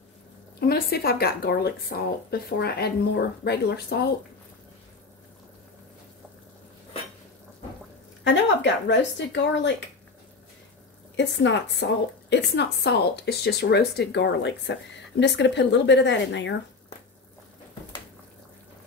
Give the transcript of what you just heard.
I'm going to see if I've got garlic salt before I add more regular salt. I know I've got roasted garlic. It's not salt. It's not salt. It's just roasted garlic. So I'm just going to put a little bit of that in there.